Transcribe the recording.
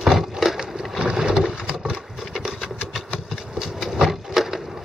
(no speech)